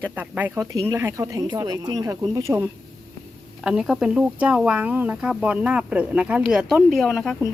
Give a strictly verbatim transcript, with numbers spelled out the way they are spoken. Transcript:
จะตัดใบเขาทิ้งแล้วให้เขาแทงยอดสวยจริงค่ะคุณผู้ชม อันนี้ก็เป็นลูกเจ้าวังนะคะ บอนหน้าเปรอะนะคะ เหลือต้นเดียวนะคะคุณ